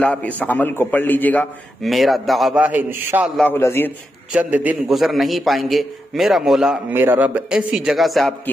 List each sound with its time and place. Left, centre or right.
0.0 s a man's voice: left
1.9 s a man's voice: centre
2.5 s a man's voice: right
3.5 s a man's voice: left
4.3 s a man's voice: right
4.8 s a man's voice: centre
6.9 s a man's voice: right
7.2 s a man's voice: right
7.5 s a man's voice: centre